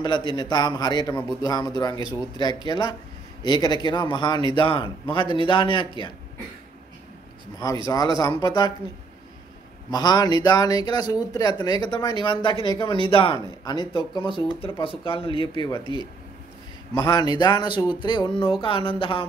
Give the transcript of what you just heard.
හම්බෙලා තියෙන්නේ තාම හරියටම බුදුහාමුදුරන්ගේ සූත්‍රයක් කියලා. ඒකට කියනවා මහා නිදාන. මොකද්ද නිදානයක් කියන්නේ? මහා විශාල සම්පතක්නේ. මහා නිදානය කියලා සූත්‍රයක් තියෙනවා. ඒක තමයි නිවන් දකින එකම නිදානය. අනිත් ඔක්කොම සූත්‍ර පසු කාලීන ලියපුවා තියෙන්නේ. මහා නිදාන සූත්‍රේ ඔන්න ඕක ආනන්ද.